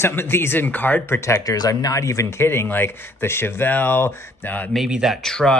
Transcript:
Some of these in card protectors, I'm not even kidding, like the Chevelle, maybe that truck.